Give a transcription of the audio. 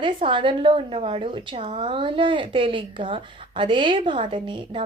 అదే సాధనలో ఉన్నవాడు చాలా తేలిగ్గా అదే బాధని నా